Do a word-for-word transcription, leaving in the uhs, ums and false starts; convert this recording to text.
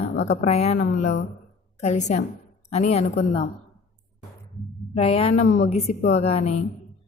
ఒక ప్రయాణంలో కలిశాం అని అనుకుందాం. ప్రయాణం ముగిసిపోగానే.